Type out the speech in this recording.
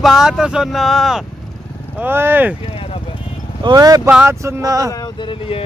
बात तो सुनना, ओए ओए बात सुनना। तेरे लिए।